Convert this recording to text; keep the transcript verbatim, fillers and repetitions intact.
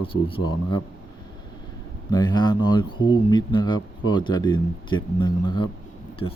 ศูนย์สอง นะครับ ในฮานอยคู่มิตรนะครับ ก็จะเด่น เจ็ดหนึ่ง นะครับ